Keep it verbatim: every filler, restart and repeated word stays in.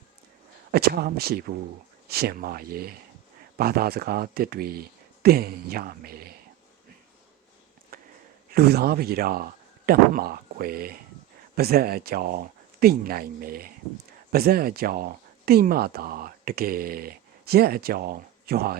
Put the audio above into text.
အခြားမရှိဘူးရှင်မရဲ့ဘာသာစကားတစ်တွေသင်ရမယ်လူသားဗေဒတတ်မှကွယ်ပါးစပ်အကြောင်းသိနိုင်မယ်ပါးစပ်အကြောင်းသိမှသာတကယ်ရက်အကြောင်းရွာ။